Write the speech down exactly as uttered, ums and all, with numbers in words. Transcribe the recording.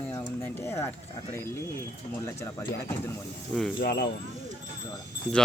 ఉందంటే అక్- అక్కడ వెళ్ళి మూడు లక్షల పదివేలకి ఎద్దును కొన్నాను. ఉమ్. జ్వాల ఉంది. జ్వాల.